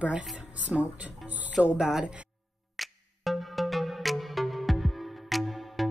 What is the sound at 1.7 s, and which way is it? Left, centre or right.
Speech, centre.